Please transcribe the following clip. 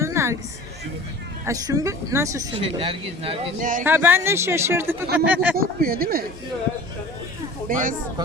Nergis. Ha, sümbül nasıl sümbül? Nergiz, Nergiz. Ha, ben de şaşırdım. Ama bu kokmuyor değil mi? Beyaz.